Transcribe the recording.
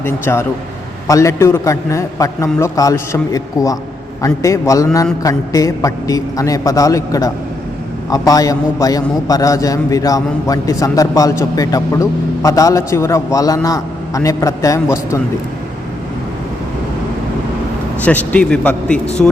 సాధించారు. పల్లెటూరు కంటే పట్నంలో కాలుష్యం ఎక్కువ. అంటే వలనన్ కంటే పట్టి అనే పదాలు ఇక్కడ. అపాయము, భయము, పరాజయం, విరామం వంటి సందర్భాలు చెప్పేటప్పుడు పదాల చివర వలన అనే ప్రత్యయం వస్తుంది. షష్ఠీ విభక్తి.